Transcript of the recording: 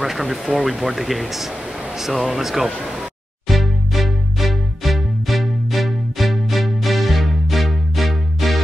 Restaurant before we board the gates. So let's go.